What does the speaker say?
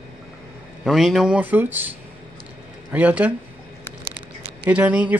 Don't eat no more foods? Are y'all done? You done eating your